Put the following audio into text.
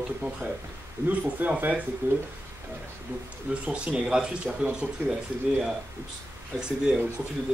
Recrutement préalable. Et nous, ce qu'on fait en fait, c'est que donc, le sourcing est gratuit, c'est-à-dire que l'entreprise a accéder au profil de